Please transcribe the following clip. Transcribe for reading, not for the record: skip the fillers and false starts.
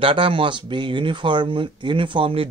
Data must be uniformly.